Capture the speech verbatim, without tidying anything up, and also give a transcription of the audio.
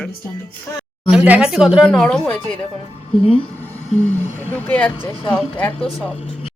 আমি দেখাচ্ছি কতটা নরম হয়েছে, এই দেখুন, ঢুকে যাচ্ছে, সফট, এত সফট।